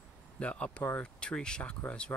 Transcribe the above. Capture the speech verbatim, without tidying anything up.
The upper three chakras, right?